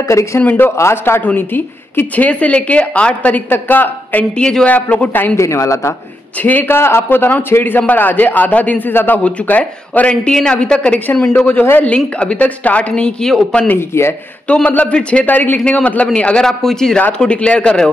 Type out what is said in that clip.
Correction window आज start होनी थी कि 6 से लेके 8 तारीख तक का एनटीए जो है आप लोगों को टाइम देने वाला था। 6 का आपको बता रहा हूँ, 6 दिसंबर आज है, आधा दिन से ज्यादा हो चुका है और एनटीए ने अभी तक करेक्शन विंडो को जो है लिंक अभी तक स्टार्ट नहीं किए, ओपन नहीं किया है। तो मतलब फिर 6 तारीख लिखने का मतलब नहीं। अगर आप कोई चीज रात को डिक्लेयर कर रहे हो।